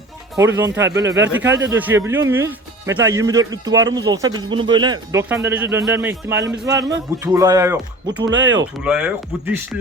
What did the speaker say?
Horizontal böyle vertikal de döşeyebiliyor muyuz? Mesela 24'lük duvarımız olsa biz bunu böyle 90 derece döndürme ihtimalimiz var mı? Bu tuğlaya yok. Bu tuğlaya yok. Tuğlaya yok. Bu dişli.